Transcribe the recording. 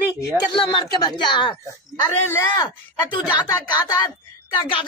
कितना मर्द के बच्चा है। अरे ले, तू जाता कहता का।